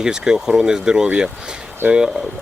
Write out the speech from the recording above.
Чернігівської охорони здоров'я.